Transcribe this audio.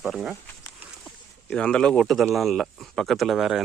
பாருங்கள், இது அந்தளவுக்கு ஒட்டுதல்லாம் இல்லை. பக்கத்தில் வேறு.